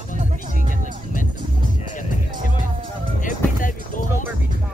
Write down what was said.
At least you get like momentum. You get like a chip in. Every time you go up,